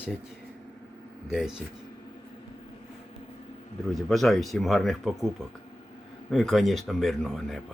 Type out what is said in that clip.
10, 10. Друзі, бажаю всім гарних покупок. Ну і, звісно, мирного неба.